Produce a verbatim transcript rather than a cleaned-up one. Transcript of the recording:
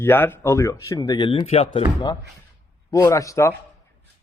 Yer alıyor. Şimdi de gelelim fiyat tarafına. Bu araçta